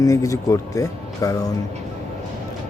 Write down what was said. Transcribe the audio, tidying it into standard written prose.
নিয়ে কিছু করতে, কারণ।